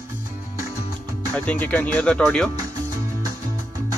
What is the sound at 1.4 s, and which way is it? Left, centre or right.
Speech, left.